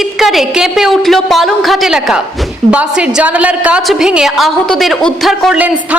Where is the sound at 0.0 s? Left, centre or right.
Centre.